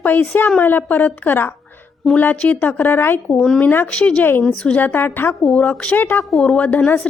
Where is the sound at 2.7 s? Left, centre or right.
Left.